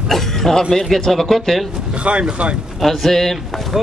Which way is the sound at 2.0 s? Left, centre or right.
Right.